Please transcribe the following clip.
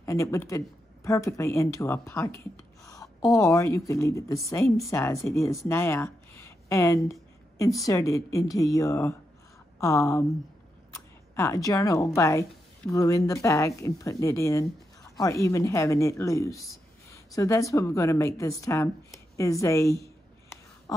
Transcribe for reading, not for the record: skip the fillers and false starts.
And it would fit perfectly into a pocket. Or you could leave it the same size it is now and insert it into your journal by gluing the back and putting it in, or even having it loose. So that's what we're going to make this time, is a